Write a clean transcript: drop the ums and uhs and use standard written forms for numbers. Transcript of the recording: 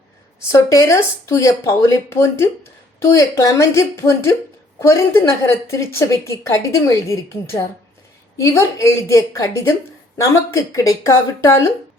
சொட்டேரஸ் தூய பவுலை போன்று, தூய கிளமண்டை போன்று கொரிந்து நகர திருச்சபைக்கு கடிதம் எழுதியிருக்கின்றார். இவர் எழுதிய கடிதம் நமக்கு கிடைக்காவிட்டாலும்